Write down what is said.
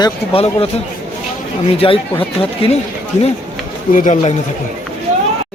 খুব ভালো করেছে। আমি যাই, প্রসাদ প্রসাদ কিনি, কিনে পুজো দেওয়ার লাইনে থাকি।